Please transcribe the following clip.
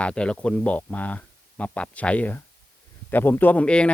แต่ละคนบอกมาปรับใช้ แต่ผมตัวผมเองนะ